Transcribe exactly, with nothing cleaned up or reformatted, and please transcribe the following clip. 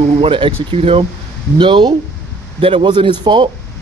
Who want to execute him know that it wasn't his fault.